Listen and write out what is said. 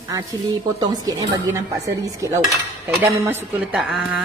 Cili potong sikit bagi nampak seri sikit lauk. Kak Ida memang suka letak.